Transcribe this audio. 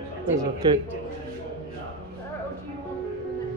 It's okay.